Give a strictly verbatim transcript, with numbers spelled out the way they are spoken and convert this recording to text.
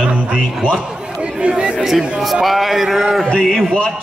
And the what? See, spider. The what?